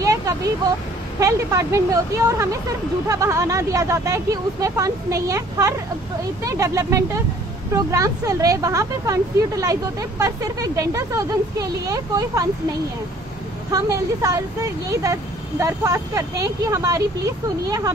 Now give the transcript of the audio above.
है, कभी वो हेल्थ डिपार्टमेंट में होती है और हमें सिर्फ झूठा बहाना दिया जाता है कि उसमें फंड्स नहीं है। हर इतने डेवलपमेंट प्रोग्राम्स चल रहे हैं, वहाँ पे फंड्स यूटिलाइज होते हैं, पर सिर्फ एक डेंटल सर्जन के लिए कोई फंड्स नहीं है। हम एलजी सर से यही दरख्वास्त करते हैं कि हमारी प्लीज सुनिए। हम।